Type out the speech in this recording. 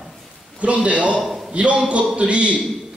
그런데요, 이런 것들이